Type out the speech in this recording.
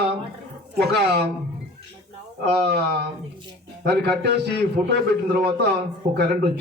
ఒక దాన్ని కట్టేసి ఫోటో పెట్టిన తర్వాత ఒక కరెంట్ వచ్చింది.